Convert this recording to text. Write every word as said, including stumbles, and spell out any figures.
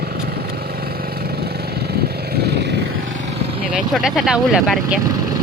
हे काय छोटासा डाऊल आहे बारक्या.